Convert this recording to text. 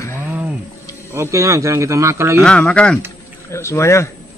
Wow. Oke, teman, sekarang kita makan lagi. Nah, makan. Ayo semuanya.